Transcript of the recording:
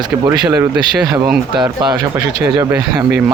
আজকে বরিশালের উদ্দেশ্যে এবং তার পাশাপাশি ছেড়ে যাবে আমি।